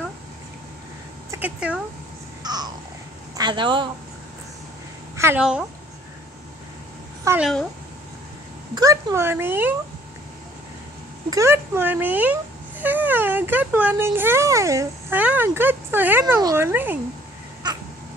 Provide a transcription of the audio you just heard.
Hello. Hello. Hello. Good morning. Good morning. Good morning. Hey. Good morning.